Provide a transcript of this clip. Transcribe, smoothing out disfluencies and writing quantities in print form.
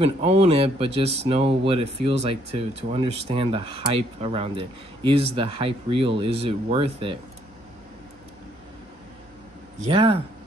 Own it, but just know what it feels like to understand the hype around it. Is the hype real? Is it worth it? Yeah.